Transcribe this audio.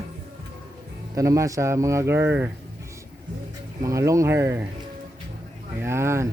Ito naman sa mga girl, mga long hair. Ayan.